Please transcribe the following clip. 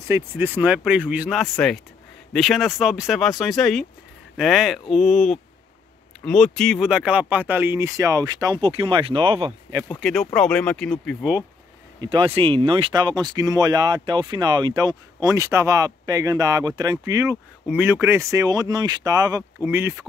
Inseticida, se não é prejuízo na certa. Deixando essas observações aí, né? O motivo daquela parte ali inicial está um pouquinho mais nova, é porque deu problema aqui no pivô. Então assim, não estava conseguindo molhar até o final. Então, onde estava pegando a água tranquilo, o milho cresceu. Onde não estava, o milho ficou.